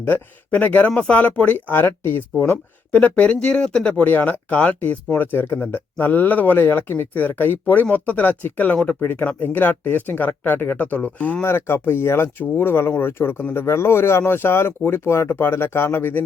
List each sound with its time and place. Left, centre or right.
0.0 s speech: left
11.4 s speech: left